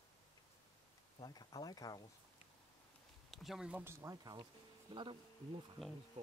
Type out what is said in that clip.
I like owls. You know, my mum doesn't like owls. I mean, I don't love owls, but.